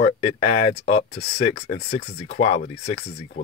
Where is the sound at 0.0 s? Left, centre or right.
Left.